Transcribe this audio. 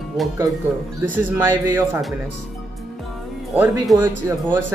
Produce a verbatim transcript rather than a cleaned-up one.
Workout करो। This is my way of happiness. और भी कोई बहुत।